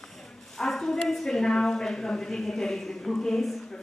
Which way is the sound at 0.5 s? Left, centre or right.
Centre.